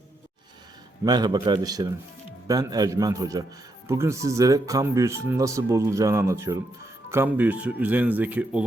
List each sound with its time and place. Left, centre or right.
1.0 s speech: centre